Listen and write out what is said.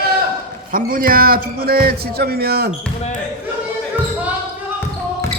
3분이야. 충분해. 7점이면. 충분해.